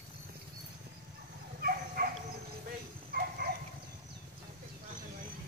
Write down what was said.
(no speech)